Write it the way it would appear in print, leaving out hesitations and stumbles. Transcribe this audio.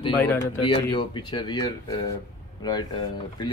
बाहर आ जाता है। रियर जो पीछे रियर राइट।